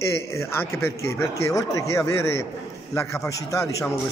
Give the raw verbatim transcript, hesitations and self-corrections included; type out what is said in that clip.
E eh, anche perché? Perché oltre che avere la capacità, diciamo così,